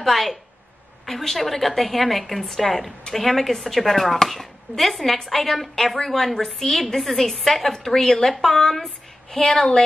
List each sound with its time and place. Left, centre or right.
0.0 s a woman's voice: centre; by 9.8 s left